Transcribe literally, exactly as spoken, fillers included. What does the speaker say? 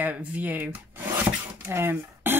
View. Um,